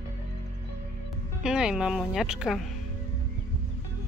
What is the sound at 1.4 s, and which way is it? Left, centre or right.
Speech, centre.